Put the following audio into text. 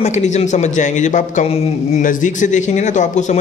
Mechanism समझ जाएंगे। जब आप कम नज़दीक से देखेंगे ना तो आपको समझ।